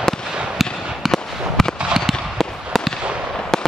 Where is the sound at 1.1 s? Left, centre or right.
Centre.